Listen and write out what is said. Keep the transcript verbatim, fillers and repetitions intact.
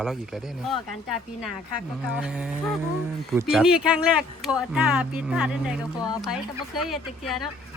เราอีกแล้วเด้เนี่ย พ่อกันจ้าปีหน้าคักก็เก่า กูจัด ปีนี้ครั้งแรกขอถ้าผิดพลาดอันใดก็ขออภัยแต่บ่เคยเฮ็ดจักเทื่อเนาะ